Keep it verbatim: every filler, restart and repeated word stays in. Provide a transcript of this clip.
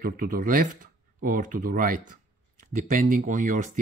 To the left or to the right, depending on your steering.